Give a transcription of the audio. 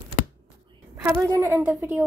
Probably gonna end the video.